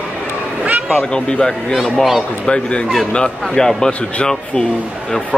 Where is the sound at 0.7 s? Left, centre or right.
Right.